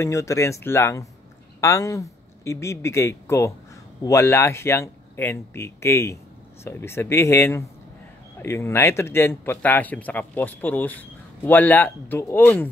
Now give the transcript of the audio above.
Nutrients lang ang ibibigay ko. Wala siyang NPK. So, ibig sabihin, yung nitrogen, potassium, saka phosphorus, wala doon.